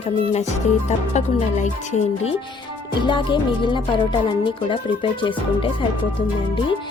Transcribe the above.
మీకు నచ్చితే తప్పకుండా లైక్ చేయండి. ఇలాగే మిగిలిన పరోటాలన్నీ కూడా ప్రిపేర్ చేసుకుంటే సరిపోతుందండి.